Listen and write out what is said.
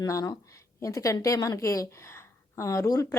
ఎందుకంటే మనకి రూల్.